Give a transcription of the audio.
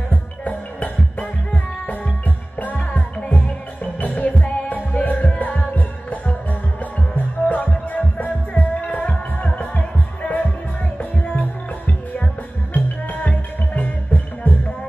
กัน มาแม่มีแฟนหรือยัง โอ้เป็นยังตามใจ แต่พี่ไม่มีเลยยังไม่เคยเป็นแฟนกับใคร